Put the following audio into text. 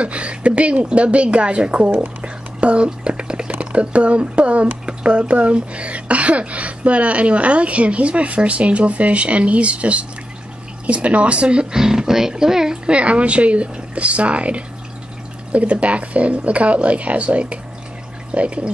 The big guys are cool. Bum, bum, bum, bum, bum. But anyway, I like him. He's my first angelfish, and he's been awesome. Wait, come here, come here. I want to show you the side. Look at the back fin. Look how it like has like.